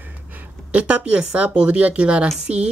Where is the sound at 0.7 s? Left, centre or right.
Right.